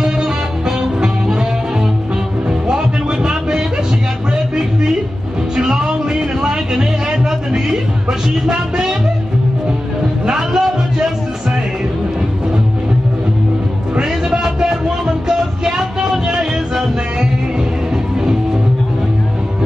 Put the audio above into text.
Walking with my baby, she got red big feet. She long, lean, and lank, and ain't had nothing to eat. But she's my baby, and I love her just the same. Crazy about that woman, 'cause Caledonia is her name.